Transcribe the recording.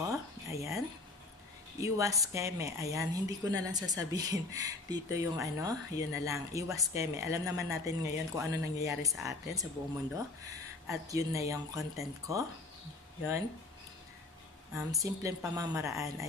Ayan. Iwas keme. Ayan, hindi ko na lang sasabihin dito yung ano, yun na lang. Iwas keme. Alam naman natin ngayon kung ano nangyayari sa atin sa buong mundo. At yun na yung content ko. Yun. Simpleng pamamaraan.